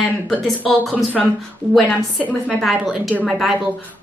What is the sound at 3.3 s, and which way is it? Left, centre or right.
Speech, centre.